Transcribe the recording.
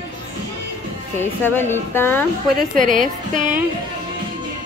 Ok, Isabelita. Puede ser este.